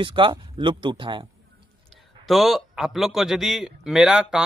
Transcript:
इसका लुत्फ़ उठाएं। तो आप लोग को यदि मेरा काम।